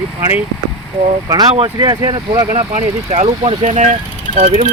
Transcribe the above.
પાણી ઘણા ઓસર્યા છે અને થોડા ઘણા પાણી હજી ચાલુ પણ છે અને વિરમ.